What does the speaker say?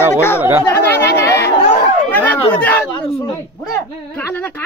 ಹೋಗಿಲ್ಲ.